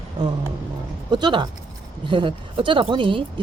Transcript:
뭐 어쩌다 보니.